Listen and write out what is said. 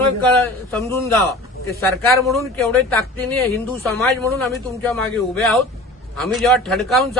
समजून जावा की सरकार म्हणून केवढे ताकदीने हिंदू समाज म्हणून आम्ही तुमच्या मागे उभे आहोत. आम्ही जेव्हा ठणकावून.